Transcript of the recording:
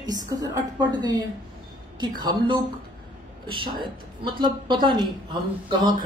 इस कदर अटपट गए हैं कि हम लोग शायद, मतलब पता नहीं हम कहाँ।